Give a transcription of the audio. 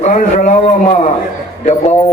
દુકાન ચલાવવામાં ડબ્બાઓ.